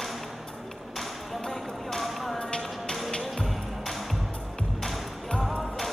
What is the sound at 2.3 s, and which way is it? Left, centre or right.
Music, left.